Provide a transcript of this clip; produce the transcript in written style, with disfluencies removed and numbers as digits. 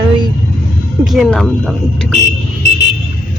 ওই গিয়ে নামতাম একটু।